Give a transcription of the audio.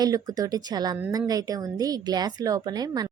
Look తోటి చాలా అందంగా అయితే ఉంది. ఈ గ్లాస్ లోపలే.